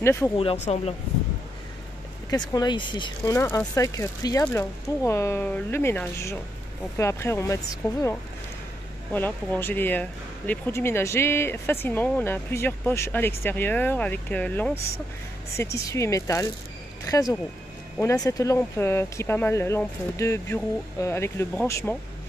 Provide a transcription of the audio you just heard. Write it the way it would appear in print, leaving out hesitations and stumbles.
9 euros l'ensemble. Qu'est-ce qu'on a ici? On a un sac pliable pour le ménage. On peut après on mettre ce qu'on veut, hein. Voilà, pour ranger les produits ménagers facilement. On a plusieurs poches à l'extérieur avec l'anse. C'est tissu et métal, 13 euros. On a cette lampe qui est pas mal, lampe de bureau avec le branchement.